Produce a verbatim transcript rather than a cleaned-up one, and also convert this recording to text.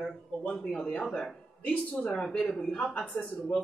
Or one thing or the other. These tools are available. You have access to the world.